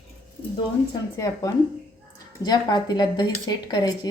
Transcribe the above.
2 चमचे आपण ज्या पातेल्यात दही सेट करायचे.